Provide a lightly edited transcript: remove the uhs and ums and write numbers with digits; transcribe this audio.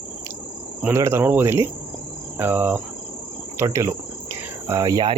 ಮುಂದ್ಗಡೆ ತಾವು ನೋಡ್ಬೋದು ಇಲ್ಲಿ ತೊಟ್ಟಿಲು. ಯಾರಿಗೆ.